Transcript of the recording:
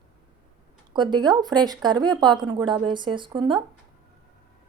కొద్దిగా ఫ్రెష్ కరివేపాకును కూడా వేసేసుకుందాం.